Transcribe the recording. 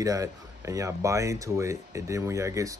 That and y'all buy into it, and then when y'all get